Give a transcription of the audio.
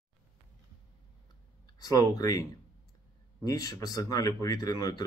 Слава Україні! Ніч без сигналів повітряної тривоги.